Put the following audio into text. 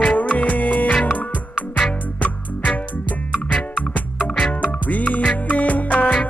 Weeping and